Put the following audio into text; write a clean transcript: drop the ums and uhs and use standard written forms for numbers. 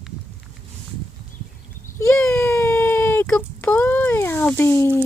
Yay! Good boy, Albie.